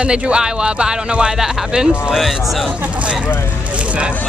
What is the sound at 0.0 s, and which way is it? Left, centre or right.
Speech, right.